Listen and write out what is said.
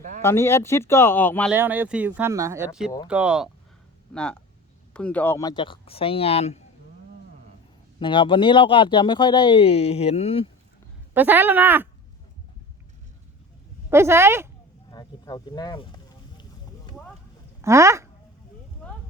ตอนนี้แอดชิดก็ออกมาแล้วนะ FC ทุกท่านนะแอดชิดก็นะเพิ่งจะออกมาจากไซต์งานนะครับ วันนี้เราก็อาจจะไม่ค่อยได้เห็น ไปไสแล้วนะ ไปไส หากินข้าวกินน้ำ ฮะ